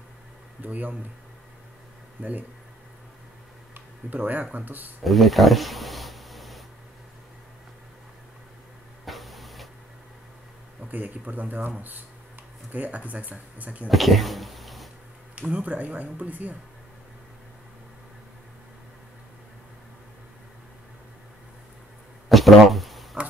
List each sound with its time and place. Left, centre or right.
0.6 s speech: right
2.2 s speech: right
4.2 s speech: right
5.0 s a sound: centre
9.0 s printer: centre
10.9 s speech: right
12.7 s speech: right
13.8 s speech: centre
15.5 s speech: right
22.3 s a sound: centre